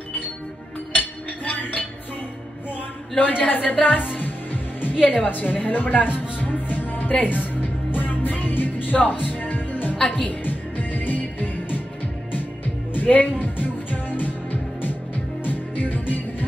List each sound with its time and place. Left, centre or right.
0.9 s clink: left
3.2 s a woman's voice: left
3.7 s music: left
5.0 s music: left
9.9 s a woman's voice: left
10.2 s music: left
12.9 s music: left